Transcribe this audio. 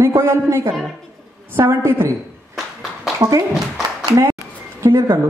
नहीं, कोई हेल्प नहीं करेगा। 73। Okay, next clear कर लो।